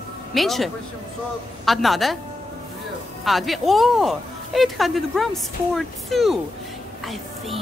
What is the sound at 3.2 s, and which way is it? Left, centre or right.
A woman's voice, centre.